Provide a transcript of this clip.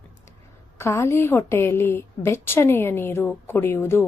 ಖಾಲಿ ಹೊಟ್ಟೆಯಲ್ಲಿ ಬೆಚ್ಚನೆಯ ನೀರು ಕುಡಿಯುವುದು.